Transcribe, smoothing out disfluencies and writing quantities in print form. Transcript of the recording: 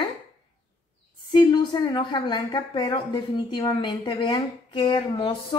Sí lucen en hoja blanca, pero definitivamente vean qué hermoso.